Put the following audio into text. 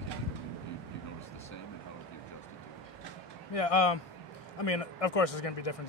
Do you notice the same, and how have you adjusted to it? Yeah, I mean, of course, there's going to be different.